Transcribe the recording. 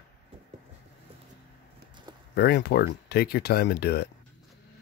Very important. Take your time and do it.